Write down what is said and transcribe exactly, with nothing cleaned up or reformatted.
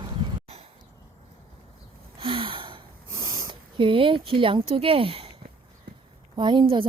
예, 길 양쪽에 와인 저장.